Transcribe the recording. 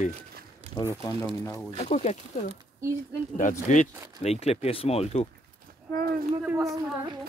Oh, look on down in that hole. I could catch it though. That's great. Like clip here small too. No, there's nothing wrong with that.